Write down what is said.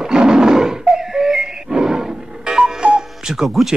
Przy kogucie.